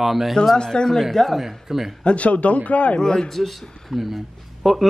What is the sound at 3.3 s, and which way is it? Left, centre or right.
A man's voice, centre.